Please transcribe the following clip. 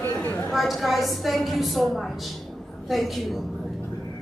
But guys, thank you so much. Thank you.